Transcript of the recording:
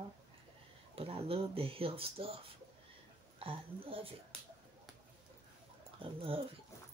But I love the health stuff. I love it. I love it.